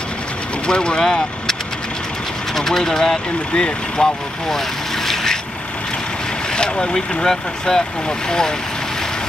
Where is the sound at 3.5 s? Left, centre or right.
Left.